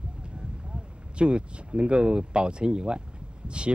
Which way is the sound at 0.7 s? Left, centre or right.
Right.